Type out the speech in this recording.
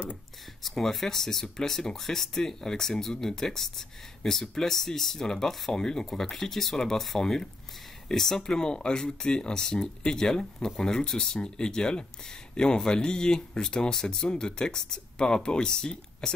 Ce qu'on va faire, c'est se placer, donc rester avec cette zone de texte, mais se placer ici dans la barre de formule. Donc on va cliquer sur la barre de formule et simplement ajouter un signe égal. Donc on ajoute ce signe égal et on va lier justement cette zone de texte par rapport ici à cette